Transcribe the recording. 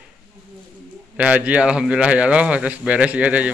Teh Haji, alhamdulillah ya Allah, terus beres ieu teh.